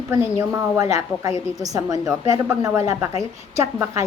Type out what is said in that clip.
Po ninyo, mawawala po kayo dito sa mundo. Pero pag nawala pa kayo, tiyak ba kayo?